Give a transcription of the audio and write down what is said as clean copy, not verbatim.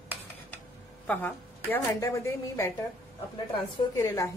पहा, या भांड्यामध्ये मी बॅटर आपलं ट्रान्सफर केलेलं आहे.